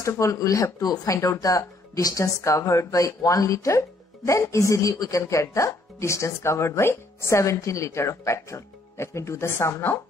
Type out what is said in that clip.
First of all, we'll have to find out the distance covered by 1 liter. Then easily we can get the distance covered by 17 liter of petrol. Let me do the sum now.